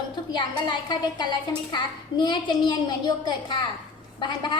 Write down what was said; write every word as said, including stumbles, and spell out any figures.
ทุกอย่างละลายเข้าด้วยกันแล้วใช่ไหมคะ เนื้อจะเนียนเหมือนโยเกิร์ตค่ะ Bahan-bahan.